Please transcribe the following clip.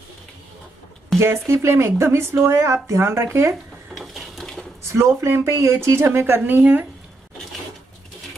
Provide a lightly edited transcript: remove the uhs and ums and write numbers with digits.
Gas की flame एकदम ही slow है, आप ध्यान रखें, स्लो फ्लेम पे ये चीज़ हमें करनी है।